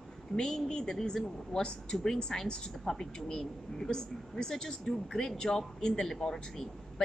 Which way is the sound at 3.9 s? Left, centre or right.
Centre.